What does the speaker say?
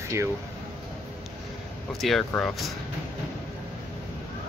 View of the aircraft.